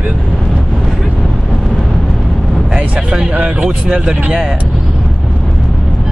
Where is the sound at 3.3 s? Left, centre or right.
Right.